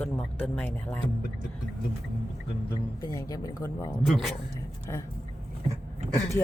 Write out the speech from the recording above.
ต้นหมอกต้นไม้นะลาน เป็นหยังจั่งเป็นคนเว้าดู๋ฮะ เที่